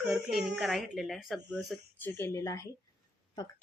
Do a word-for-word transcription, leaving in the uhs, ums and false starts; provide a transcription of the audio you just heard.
घर क्लिनिंग करायला घेतलेलं आहे, सगळं स्वच्छ केलेलं आहे. फक्त.